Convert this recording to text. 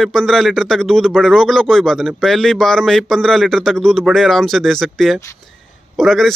15 litre तक दूध बड़े, रोक लो कोई बात नहीं, पहली बार में ही 15 लीटर तक दूध बड़े आराम से दे सकती है। और अगर इस